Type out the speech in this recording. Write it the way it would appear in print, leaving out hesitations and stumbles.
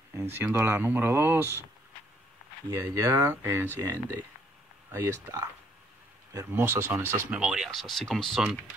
Enciendo la número 2 y allá enciende. Ahí está. Hermosas son esas memorias, así como son.